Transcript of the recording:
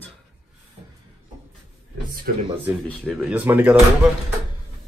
Jetzt könnt ihr mal sehen, wie ich lebe. Hier ist meine Garderobe.